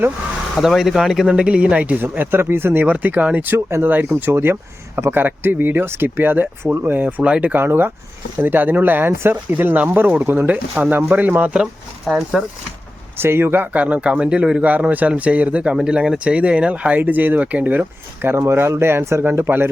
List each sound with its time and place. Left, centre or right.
0.5 s speech: centre; by 2.0 s right
2.0 s speech: right
2.9 s speech: right
3.8 s speech: right
7.5 s speech: right
12.0 s speech: centre
13.1 s speech: right
13.7 s speech: right
15.7 s speech: centre
17.0 s speech: right
18.2 s speech: right
19.2 s speech: right